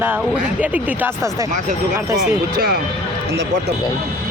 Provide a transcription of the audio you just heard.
ওদিক এদিক দিয়ে আস্তে আস্তে মাছের দোকান কম, বুঝছো? পড়তে।